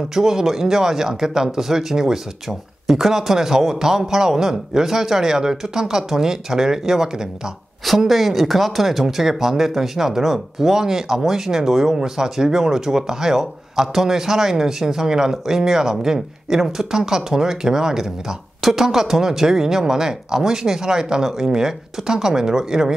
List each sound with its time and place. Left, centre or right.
0.1 s speech: centre
8.1 s speech: centre